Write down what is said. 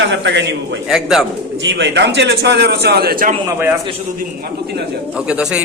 হাজার টাকায় নিবো ভাই। একদম। জি ভাই, দাম চাইলে 6000 চাওয়া যায়, চামু না ভাই, আজকে শুধু দিব মাত্র 3000। ওকে দর্শক।